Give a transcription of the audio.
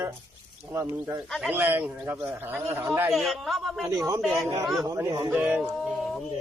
เพราะว่ามันจะแข็งแรงนะครับหาอาหารได้เยอะ เนาะบ่แม่ อันนี้หอมแดงครับ อันนี้หอมแดง หอมแดง